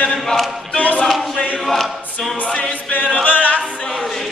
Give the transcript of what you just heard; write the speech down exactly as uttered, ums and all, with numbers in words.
Those who wait, some say it's better, but I say it ain't.